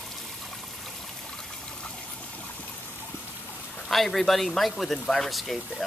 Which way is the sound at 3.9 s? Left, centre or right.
Centre.